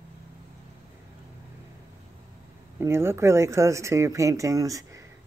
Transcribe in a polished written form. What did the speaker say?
When you look really close to your paintings,